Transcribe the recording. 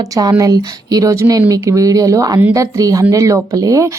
Channel. ఈరోజు నేను మీకు వీడియోలో అండర్ 300 లోపలే.